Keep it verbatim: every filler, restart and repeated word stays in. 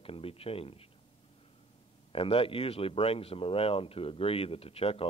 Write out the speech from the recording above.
Can be changed. And that usually brings them around to agree that the check on